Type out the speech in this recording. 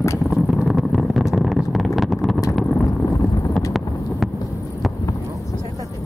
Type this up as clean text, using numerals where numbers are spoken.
Siéntate.